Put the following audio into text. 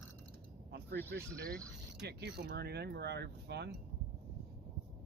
On free fishing day. Can't keep them or anything. We're out here for fun.